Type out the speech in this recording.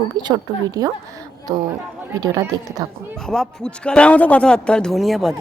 খুবই ছোট্ট ভিডিও, তো ভিডিওটা দেখতে থাকো। বাবা ফুচকার মতো কথাবার্তা, ধনিয়া পাতা।